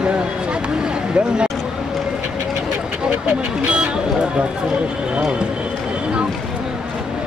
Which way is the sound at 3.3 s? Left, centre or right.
Right.